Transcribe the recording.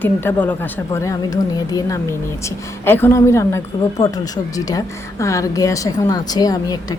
তিনটা বলক আসার পরে আমি ধনিয়া দিয়ে নামিয়ে নিয়েছি। এখন আমি রান্না করব পটল সবজিটা। আর গ্যাস এখন আছে, আমি একটা।